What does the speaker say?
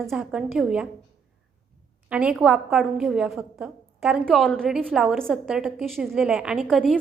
झाकण ठेवूया आणि एक वाफ काढून घेऊया फक्त, कारण की ऑलरेडी फ्लावर 70% शिजलेला आहे आणि कधीही.